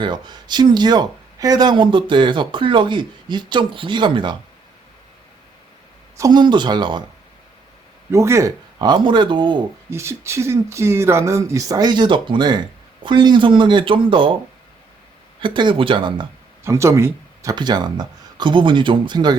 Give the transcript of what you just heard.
해요. 심지어 해당 온도대에서 clock이 2.9기가입니다. 성능도 잘 나와요. 요게 아무래도 이 17인치라는 이 사이즈 덕분에 cooling 성능에 좀 더 혜택을 보지 않았나, 장점이 잡히지 않았나, 그 부분이 좀 생각이.